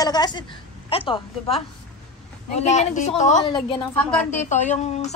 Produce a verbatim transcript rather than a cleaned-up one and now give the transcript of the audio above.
Talaga, as in, eto, di ba? Yung ganyan ang gusto ko mga lalagyan ng sapatos. Hanggang dito, yung.